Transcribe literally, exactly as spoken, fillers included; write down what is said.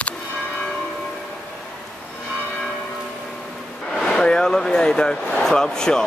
Real Oviedo club shop.